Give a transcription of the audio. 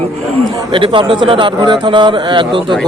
এটি পাবনা জেলার আটঘরিয়া থানার একদন্ত।